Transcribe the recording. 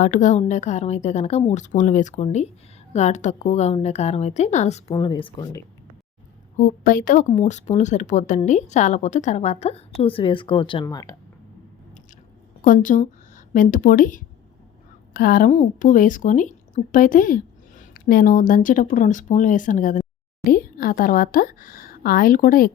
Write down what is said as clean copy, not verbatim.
ఘాటుగా ఉండే కారం అయితే కనుక 3 స్పూన్లు వేసుకోండి. ఘాటు తక్కువగా ఉండే కారం అయితే 4 స్పూన్లు వేసుకోండి. ఉప్పు అయితే ఒక 3 స్పూన్లు సరిపోద్దండి. చాలా పోతే తర్వాత చూసి వేసుకోవచ్చు అనమాట. కొంచెం మెంతిపొడి, కారం, ఉప్పు వేసుకొని, ఉప్పు అయితే నేను దంచేటప్పుడు 2 స్పూన్లు వేసాను కదండి. ఆ తర్వాత ఆయిల్ కూడా.